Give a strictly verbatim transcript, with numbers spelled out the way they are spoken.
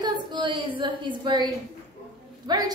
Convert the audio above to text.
School is is very, very.